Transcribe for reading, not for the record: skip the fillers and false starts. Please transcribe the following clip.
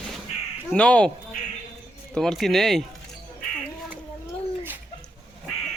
No, তোমার কি নেই?